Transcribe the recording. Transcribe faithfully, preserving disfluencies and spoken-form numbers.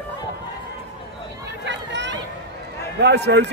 Nice, Rosie.